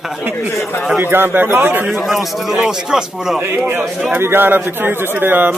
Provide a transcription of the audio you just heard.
Have you gone back up the queue? It's a little stressful though. Have you gone up the queue to see the